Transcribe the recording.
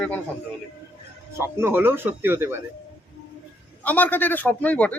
কোনো সন্দেহ নেই। স্বপ্ন হলেও সত্যি হতে পারে। আমার কাছে এটা স্বপ্নই বটে।